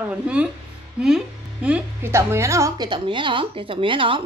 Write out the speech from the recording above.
Kita mo yan, oh. Kita mo yan, oh. Kita mo yan, oh.